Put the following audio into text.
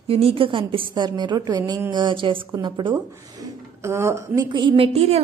యూనిక్గా కనిపిస్తారు మీరు ట్విన్నింగ్ చేసుకున్నప్పుడు. మీకు ఈ మెటీరియల్.